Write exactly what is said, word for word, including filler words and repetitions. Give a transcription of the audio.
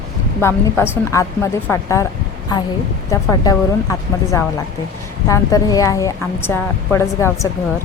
बामणीपासून आतमध्ये फाटा आहे, त्या फाट्यावरून आतमध्ये जावं लागते. त्यानंतर हे आहे आमच्या पडसगावचं घर.